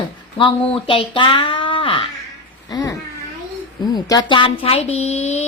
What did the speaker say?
งองูใจกล้า จอจานใช้ดี